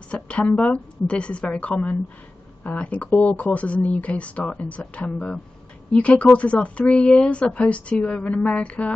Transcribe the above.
September. This is very common. I think all courses in the UK start in September. UK courses are 3 years, opposed to over in America.